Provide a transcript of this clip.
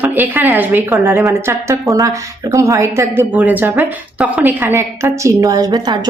এখানে আসবে এই কর্নারে, মানে চারটা কোনা এরকম হোয়াইট দাগ দিয়ে ভরে যাবে, তখন এখানে একটা চিহ্ন আসবে। তার জন্য।